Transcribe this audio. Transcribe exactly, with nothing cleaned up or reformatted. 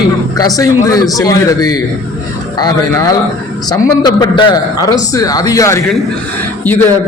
கசைந்து செல்கிறது. ஆகையினால் சம்பந்தப்பட்ட அரசு அதிகாரிகள் இதை.